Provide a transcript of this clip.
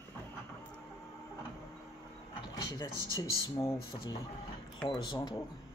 Actually, that's too small for the horizontal.